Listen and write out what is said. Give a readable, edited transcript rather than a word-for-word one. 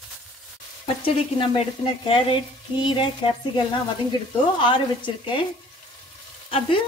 பச்சடிக்கு நம்ம எடுத்தின கேரட், கீரை, கேப்சிகம்லாம் வதங்கிடுத்தோ ஆற வச்சுருக்கேன். அது.